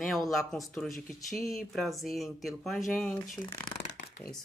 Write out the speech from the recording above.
Né? Olá, consultora Jequiti, prazer em tê-lo com a gente. É isso.